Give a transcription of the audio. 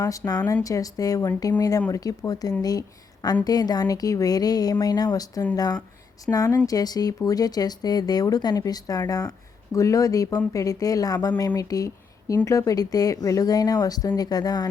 స్నానం చేస్తే ఒంటి మీద మురికి పోతుంది అంతే, దానికి వేరే ఏమైనా వస్తుందా? స్నానం చేసి పూజ చేస్తే దేవుడు కనిపిస్తాడా? గుళ్ళో దీపం పెడితే లాభమేమిటి? ఇంట్లో పెడితే వెలుగైనా వస్తుంది కదా.